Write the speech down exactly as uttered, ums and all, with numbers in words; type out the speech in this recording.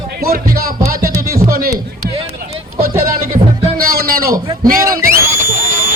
పూర్తిగా బాధ్యత తీసుకొని నేను తీసుకొచ్చేదానికి సిద్ధంగా ఉన్నాను. మీరందరూ.